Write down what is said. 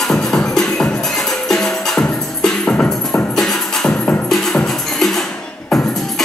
(no speech)